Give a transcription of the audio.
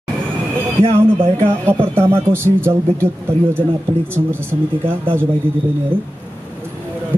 यहाँ आउनुभएका अप्पर तामाकोशी जलविद्युत परियोजना पीडित सङ्घर्ष समितिका दाजुभाइ दिदीबहिनीहरू।